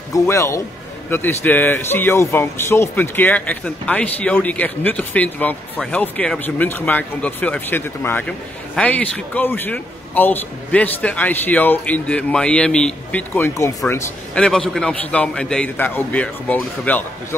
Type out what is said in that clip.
Goel, dat is de CEO van Solve.Care. Echt een ICO die ik echt nuttig vind, want voor healthcare hebben ze een munt gemaakt om dat veel efficiënter te maken. Hij is gekozen als beste ICO in de Miami Bitcoin Conference. En hij was ook in Amsterdam en deed het daar ook weer gewoon geweldig. Dus dat